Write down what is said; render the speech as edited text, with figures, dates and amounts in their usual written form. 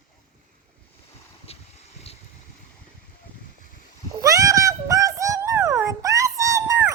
Зараз дожену, дожену.